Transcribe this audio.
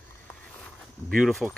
Beautiful.